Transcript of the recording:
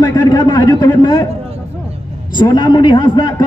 ᱠᱟᱱ ᱠᱷᱟᱱ ᱢᱟ ᱦᱤᱡᱩᱜ ᱛᱟᱵᱚᱱ ᱢᱮ᱾ ᱥᱳᱱᱟᱢᱩᱱᱤ ᱦᱟᱸᱥᱫᱟ।